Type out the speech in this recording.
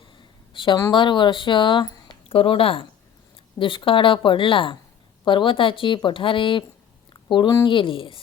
100 वर्षे कोरडा दुष्काळ पडला. पर्वताची पठारे पडून गेली.